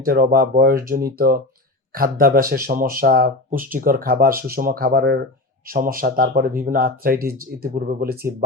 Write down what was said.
অভাব, বয়সজনিত খাদ্যাভ্যাসের সমস্যা, পুষ্টিকর খাবার, সুষম খাবারের সমস্যা, তারপরে বিভিন্ন আর্থ্রাইটিস ইতিপূর্বে বলেছি।